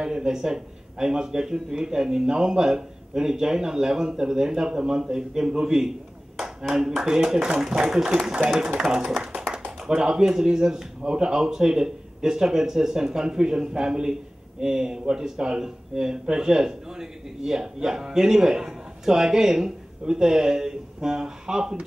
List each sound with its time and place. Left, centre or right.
0.0 s speech: centre
7.1 s speech: centre